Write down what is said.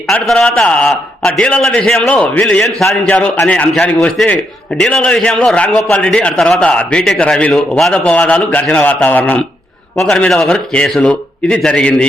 అటు తర్వాత ఆ డీలర్ల విషయంలో వీళ్ళు ఏం సాధించారు అనే అంశానికి వస్తే, డీలర్ల విషయంలో రాంగోపాల్ రెడ్డి, అటు తర్వాత బీటెక్ రవిలు వాదోపవాదాలు, ఘర్షణ వాతావరణం, ఒకరి మీద ఒకరు కేసులు, ఇది జరిగింది.